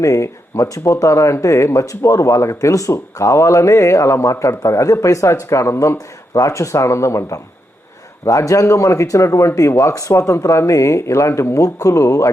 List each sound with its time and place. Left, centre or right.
0.0 s speech: left